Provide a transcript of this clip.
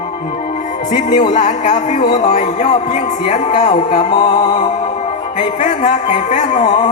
10 นิ้วหลานกาฟิวหน่อยย่อเพียงเสียงเก้ากะมอม ให้แฟนฮักให้แฟนหอ